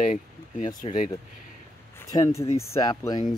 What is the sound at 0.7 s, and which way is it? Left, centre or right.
Speech, centre.